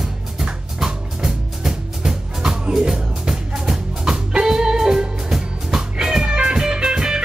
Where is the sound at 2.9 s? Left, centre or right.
Centre.